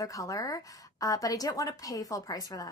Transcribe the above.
Color, but I didn't want to pay full price for that.